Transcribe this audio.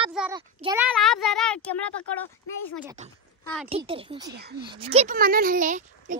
आप जरा जलाल, आप जरा कैमरा पकड़ो, मैं इसमें जाता हूँ। हाँ, ठीक है। स्किप मनन हले।